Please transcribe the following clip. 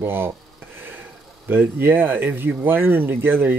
Ball. But yeah, if you wire them together,